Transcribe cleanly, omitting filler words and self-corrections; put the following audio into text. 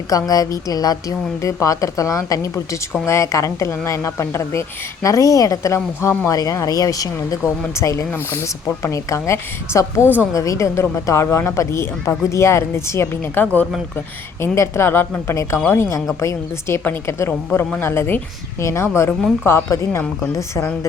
இருக்காங்க. வீட்டில் எல்லாத்தையும் வந்து பாத்திரத்தெல்லாம் தண்ணி பிடிச்சி வச்சுக்கோங்க, கரண்ட் இல்லைன்னா என்ன பண்ணுறது? நிறைய இடத்துல முகாம் மாதிரிலாம் நிறைய விஷயங்கள் வந்து கவர்மெண்ட் சைட்லேருந்து நமக்கு வந்து சப்போர்ட் பண்ணியிருக்காங்க. சப்போஸ் உங்கள் வீடு வந்து ரொம்ப தாழ்வான பகுதியாக இருந்துச்சு அப்படின்னாக்கா, கவர்மெண்ட் எந்த இடத்துல அலாட்மெண்ட் பண்ணியிருக்காங்களோ நீங்கள் அங்கே போய் வந்து ஸ்டே பண்ணிக்கிறது ரொம்ப ரொம்ப நல்லது. ஏன்னா வருமுன் காப்பது நமக்கு வந்து சிறந்தது.